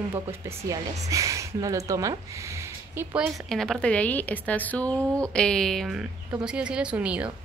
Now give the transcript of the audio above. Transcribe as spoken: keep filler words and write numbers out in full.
Un poco especiales, no lo toman. Y pues en la parte de ahí está su, eh, como si decirle, su nido.